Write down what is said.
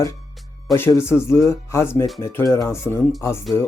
Başarısızlığı hazmetme toleransının azlığı.